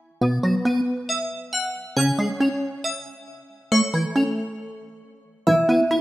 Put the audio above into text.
(no speech)